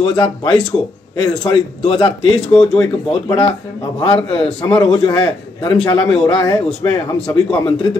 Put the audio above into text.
2022 को, सॉरी 2023 को जो एक बहुत बड़ा आभार समारोह जो है धर्मशाला में हो रहा है, उसमें हम सभी को आमंत्रित।